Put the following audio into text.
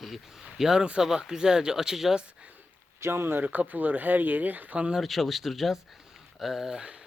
Yarın sabah güzelce açacağız. Camları, kapıları, her yeri, fanları çalıştıracağız.